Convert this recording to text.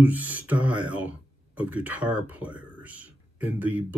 Style of guitar players. In the